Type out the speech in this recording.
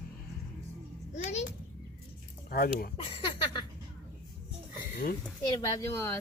Ko haaju ma? Seydi Ba juma.